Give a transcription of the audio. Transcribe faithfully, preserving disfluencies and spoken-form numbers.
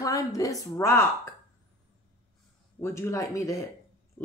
Climb this rock. Would you like me to